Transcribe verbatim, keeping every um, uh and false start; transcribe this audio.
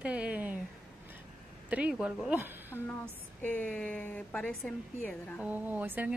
Este trigo, algodón. Nos eh, parecen piedra. Oh, ese en